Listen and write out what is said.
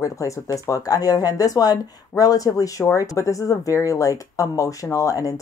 The place with this book. On the other hand, this one, relatively short, but this is a very like emotional and